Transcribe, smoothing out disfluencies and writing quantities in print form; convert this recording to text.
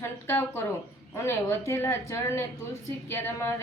છંટકાવ કરો અને વધેલા જળને તુલસી ક્યારામાં.